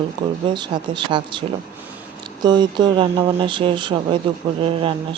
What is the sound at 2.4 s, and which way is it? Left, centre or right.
Speech, centre.